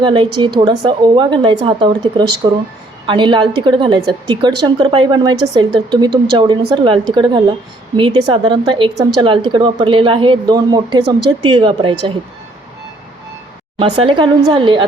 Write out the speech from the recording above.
घालायची, थोडासा ओवा घालायचा हातावरती क्रश करून आणि लाल तिखट घालायचं. तिखट शंकरपाळी बनवायची असेल तर तुम्ही तुमच्या आवडीनुसार लाल तिखट घाला. मी इथे साधारणतः 1 चमचा लाल तिखट वापरलेला आहे. 2 मोठे चमचे तीळ वापरायचे आहेत. मसाले घालून झाले.